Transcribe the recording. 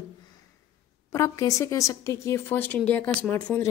पर आप कैसे कह सकते हैं कि ये फर्स्ट इंडिया का स्मार्टफोन?